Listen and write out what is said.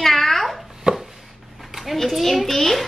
Now, it's empty.